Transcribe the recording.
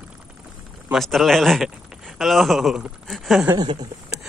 Master Lele. Halo.